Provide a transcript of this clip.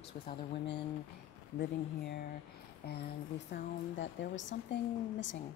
With other women living here, and we found that there was something missing.